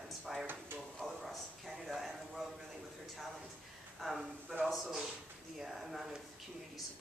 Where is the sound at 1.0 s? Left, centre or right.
Centre.